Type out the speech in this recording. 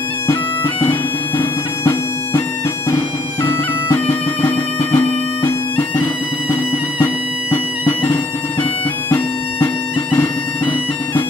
(no speech)